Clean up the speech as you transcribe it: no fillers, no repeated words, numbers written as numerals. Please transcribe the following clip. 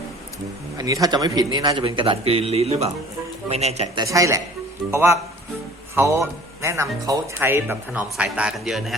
อันนี้ถ้าจะไม่ผิดนี่น่าจะเป็นกระดาษกรีนลีฟหรือเปล่า ไม่แน่ใจ แต่ใช่แหละ เพราะว่า เขาแนะนำเขาใช้แบบถนอมสายตากันเยอะนะฮะ